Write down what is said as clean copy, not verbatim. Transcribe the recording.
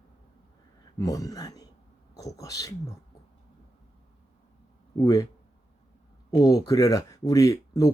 못난이 그것을 먹고. 왜? 오, 그래라. 우리.